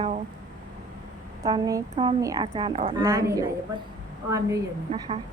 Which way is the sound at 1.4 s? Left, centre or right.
Centre.